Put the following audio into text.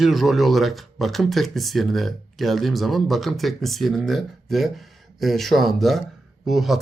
Rolü olarak bakım teknisyenine geldiğim zaman bakım teknisyenine de şu anda bu hata.